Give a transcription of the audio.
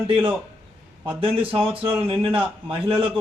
18 సంవత్సరాలు నిండిన మహిళలకు.